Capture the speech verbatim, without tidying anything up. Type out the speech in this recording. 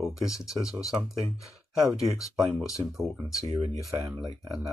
or visitors or something, how would you explain what's important to you and your family? And that.